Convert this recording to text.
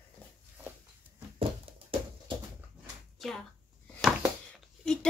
じゃあ。いた。